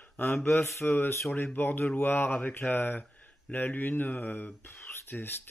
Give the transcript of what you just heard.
Un bœuf sur les bords de Loire avec la lune, c'était.